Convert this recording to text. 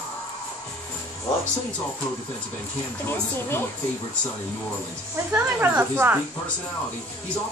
What? Saints All-Pro defensive end Cam Jordan has Can you see me? become a favorite son in New Orleans. We're filming from the front. With his big personality, he's